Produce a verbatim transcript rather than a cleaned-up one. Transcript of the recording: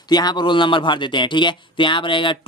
तो यहाँ पर रोल नंबर भर देते हैं, ठीक है। तो यहाँ पर रहेगा।